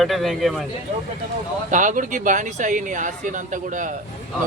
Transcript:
ఇంకేమైంది? తాగుడికి బానిస అయ్యి నీ ఆస్తిని అంతా కూడా.